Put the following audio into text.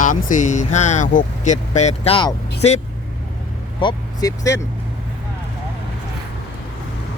3 4 5 6 7 8 9 10ครบ10เส้น